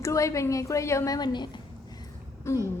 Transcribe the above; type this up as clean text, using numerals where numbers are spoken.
กล้วยเป็นไงกล้วยเยอะไหมวันนี้ อืม